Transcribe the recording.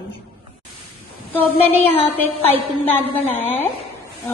तो अब मैंने यहाँ पे एक पाइपिंग बैग बनाया है।